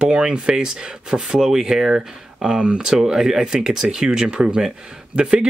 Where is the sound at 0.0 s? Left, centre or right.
Right.